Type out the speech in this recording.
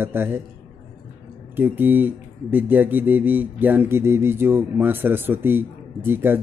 जाता है, क्योंकि विद्या की देवी, ज्ञान की देवी जो माँ सरस्वती जी का।